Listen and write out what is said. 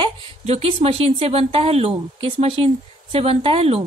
जो किस मशीन से बनता है? लूम। किस मशीन से बनता है? लूम।